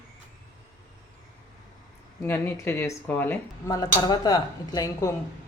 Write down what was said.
ఇంక అన్నీ ఇట్లా చేసుకోవాలి. మళ్ళీ తర్వాత ఇట్లా ఇంకో